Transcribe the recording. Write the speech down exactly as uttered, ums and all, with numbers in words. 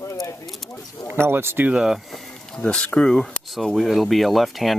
Now let's do the, the screw. So we, it'll be a left-hand.